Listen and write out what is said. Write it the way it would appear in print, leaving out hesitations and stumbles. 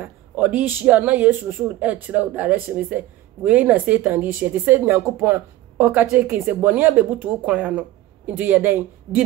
ɔde hyia na Yesu nso ɛkyerɛ wo direction sɛ wei na Satan de hyia. Te sɛ Nyankopɔn a ɔka kyerɛ Cain sɛ bɔne abɛbutu wo kwan ano, nti yɛ dɛn di.